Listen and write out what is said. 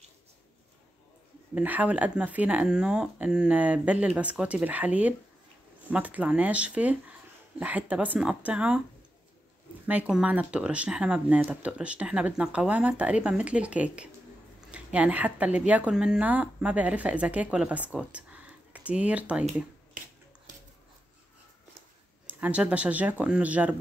بنحاول قد ما فينا انه نبل البسكوتي بالحليب ما تطلع ناشفة، لحتى بس نقطعها ما يكون معنا بتقرش. نحن ما بدنا بتقرش، نحن بدنا قوامها تقريبا مثل الكيك، يعني حتى اللي بياكل منها ما بيعرفها إذا كيك ولا بسكوت. كتير طيبة عن جد، بشجعكم انه تجربوا.